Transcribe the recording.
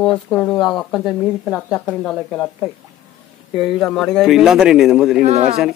పోసుకున్నాడు అక్కడి నుంచి మీదికి వెళ్ళి వస్తాయి, అక్కడి నుండి అలాకి వెళ్ళి వస్తాయి. ఈడ మడిగా ఇల్లంతా నిండింది వర్షానికి.